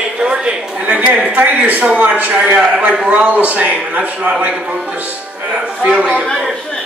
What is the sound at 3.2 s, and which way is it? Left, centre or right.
A man's voice, right.